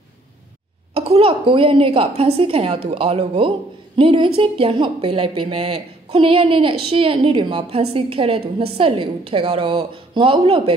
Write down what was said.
အခုလ9ရက်နေ့ကဖမ်းဆီးခံရသူအားလုံးကိုနေတွင်းချင်းပြန်လွှတ်ပေးလိုက်ပေမဲ့9ရက်နေ့နဲ့10ရက်နေ့တွေမှာဖမ်းဆီးခဲ့တဲ့သူ24ဦးထက်ကတော့5ဦးလောက်ပဲ။